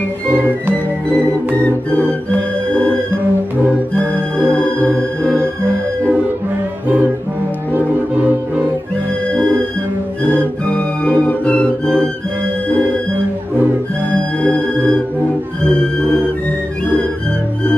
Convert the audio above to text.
(no speech)